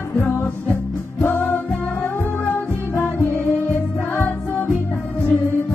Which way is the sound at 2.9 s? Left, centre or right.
Left.